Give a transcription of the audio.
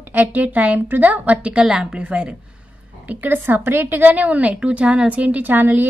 At a time to the vertical amplifier. ఇక్కడ సపరేట్గానే ఉన్నాయి two channels. ఏంటి? Channel A.